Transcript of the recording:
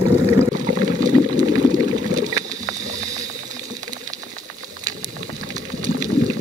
(no speech)